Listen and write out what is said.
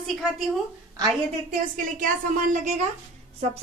सिखाती हूँ। आइए देखते हैं उसके लिए क्या सामान लगेगा। सबसे।